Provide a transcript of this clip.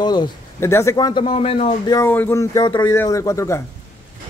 Todos. ¿Desde hace cuánto más o menos vio algún que otro video del 4K?